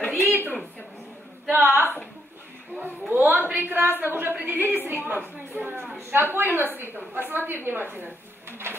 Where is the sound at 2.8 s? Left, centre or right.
Right.